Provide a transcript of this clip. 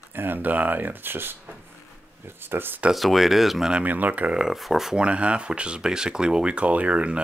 And yeah, it's just, that's the way it is, man. I mean, look, for 4.5, which is basically what we call here in